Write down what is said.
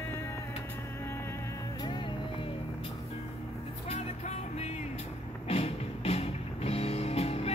That's why they call me.